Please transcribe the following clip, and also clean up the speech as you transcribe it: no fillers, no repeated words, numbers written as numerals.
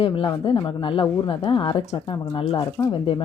வெந்தயம்லாம் வந்து நமக்கு நல்லா ஊறினா தான் அரைச்சாக்கா நமக்கு நல்லாயிருக்கும். வெந்தயம்லாம்.